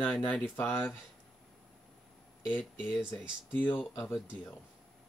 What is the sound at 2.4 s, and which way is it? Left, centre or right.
Speech, left.